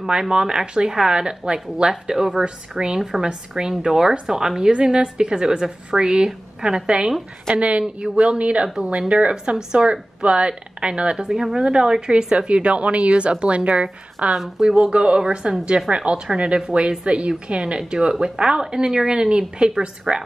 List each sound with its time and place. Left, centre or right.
0.0 s a woman's voice: centre
3.0 s a woman's voice: centre
3.3 s a woman's voice: centre
7.8 s a woman's voice: centre
8.2 s speech: right
14.3 s a woman's voice: centre
14.8 s a woman's voice: right